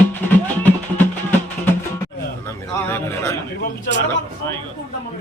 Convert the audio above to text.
అన్న, మీరు విలేకరేనా?